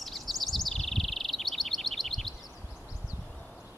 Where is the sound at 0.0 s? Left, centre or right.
Centre.